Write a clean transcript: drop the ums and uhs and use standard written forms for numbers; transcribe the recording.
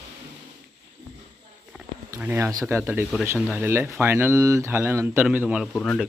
आणि असं काय आता डेकोरेशन झालेलं आहे. फायनल झाल्यानंतर मी तुम्हाला पूर्ण.